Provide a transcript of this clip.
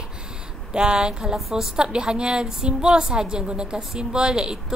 Dan kalau full stop, dia hanya simbol sahaja, gunakan simbol iaitu.